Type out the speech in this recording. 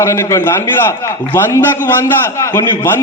అనేటువంటి దాని మీద 100కు 100 కొన్ని.